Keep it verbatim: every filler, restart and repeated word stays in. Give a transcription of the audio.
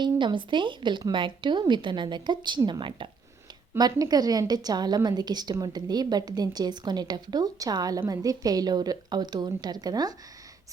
నమస్తే, welcome back to మీతో నా దగ్గర చిన్న మాట. మటన్ కర్రీ అంటే చాలామందికి ఇష్టం ఉంటుంది. బట్ దీన్ని చేసుకునేటప్పుడు చాలామంది ఫెయిల్ అవుతూ ఉంటారు కదా.